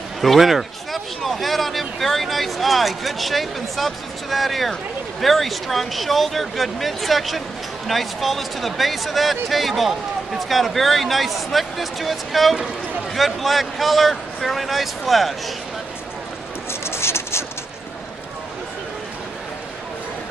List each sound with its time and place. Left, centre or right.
0.2 s speech: centre
16.8 s vehicle: left